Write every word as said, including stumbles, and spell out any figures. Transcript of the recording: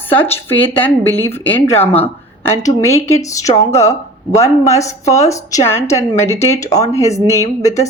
Such faith and belief in Rama, and to make it stronger, one must first chant and meditate on his name with a